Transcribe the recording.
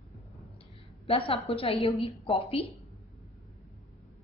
Plus आपको चाहिए होगी कॉफ़ी।